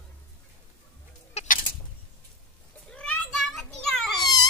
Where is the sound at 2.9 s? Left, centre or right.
Centre.